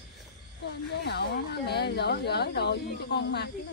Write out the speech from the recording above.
Cho anh giới hậu mẹ gửi đồ cho con mặc.